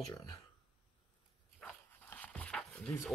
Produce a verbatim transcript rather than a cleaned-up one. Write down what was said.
These.